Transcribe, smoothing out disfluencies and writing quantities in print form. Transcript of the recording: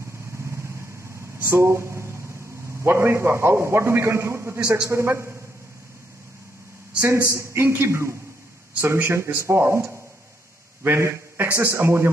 So what do we conclude with this experiment? Since inky blue solution is formed when excess ammonium